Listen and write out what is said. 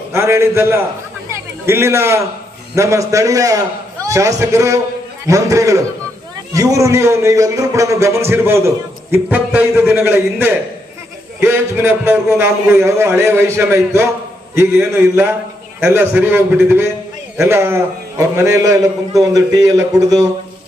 ನಾನು ಹೇಳಿದ್ದಲ್ಲ, ಇಲ್ಲಿನ ನಮ್ಮ ಸ್ಥಳೀಯ ಶಾಸಕರು, ಮಂತ್ರಿಗಳು, ಇವರು ನೀವೆಲ್ಲರೂ ಕೂಡ ಗಮನಿಸಿರ್ಬೋದು. 25 ದಿನಗಳ ಹಿಂದೆ KH ಮುನಿಯಪ್ಪನವ್ರಿಗೂ ನಮಗೂ ಯಾವುದೋ ಹಳೆಯ ವೈಷಮ್ಯ ಇತ್ತು. ಈಗ ಏನು ಇಲ್ಲ, ಎಲ್ಲ ಸರಿ ಹೋಗ್ಬಿಟ್ಟಿದ್ವಿ. ಎಲ್ಲ ಅವ್ರ ಮನೆಯಲ್ಲ ಎಲ್ಲ ಕುಂತು ಒಂದು ಟೀ ಎಲ್ಲ ಕುಡಿದು.